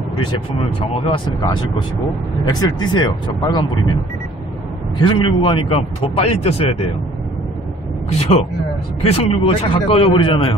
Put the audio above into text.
우리 제품을 경험해왔으니까 아실 것이고, 엑셀 뛰세요. 저 빨간불이면 계속 밀고 가니까 더 빨리 뛰었어야 돼요. 그죠? 네. 계속 밀고 가 차 가까워져 버리잖아요.